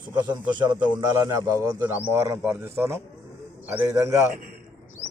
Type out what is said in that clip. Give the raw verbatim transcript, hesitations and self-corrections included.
సుఖ సంతోషాలతో ఉండాలని ఆ భగవంతుని అమ్మవారిని ప్రార్థిస్తున్నాం. అదేవిధంగా.